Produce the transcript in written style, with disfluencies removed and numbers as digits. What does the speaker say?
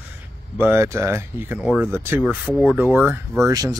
But you can order the 2 or 4 door versions.